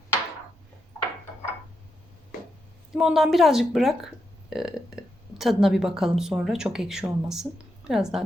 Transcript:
Limondan birazcık bırak. Tadına bir bakalım sonra. Çok ekşi olmasın. Biraz daha.